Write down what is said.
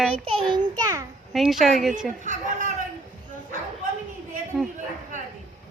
হিংসা হয়ে গেছে।